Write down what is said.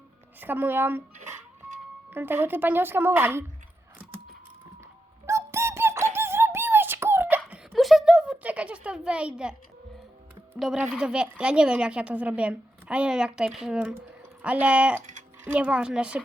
Skamują. No tego typa nie oskamowali. No typie, co ty zrobiłeś, kurde? Muszę znowu czekać, aż tam wejdę. Dobra, widzowie, ja nie wiem, jak ja to zrobiłem. Ja nie wiem, jak tutaj przeszedłem, ale nieważne, szybko.